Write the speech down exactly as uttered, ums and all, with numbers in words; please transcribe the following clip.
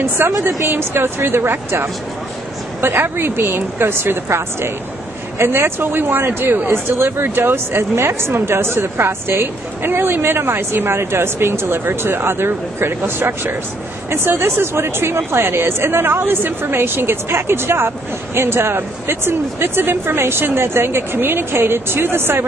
And some of the beams go through the rectum, but every beam goes through the prostate. And that's what we want to do, is deliver dose as maximum dose to the prostate and really minimize the amount of dose being delivered to other critical structures. And so this is what a treatment plan is. And then all this information gets packaged up into bits and bits of information that then get communicated to the cyber.